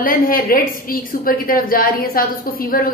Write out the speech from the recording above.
है, red streaks ऊपर की तरफ जा रही है, साथ उसको फीवर।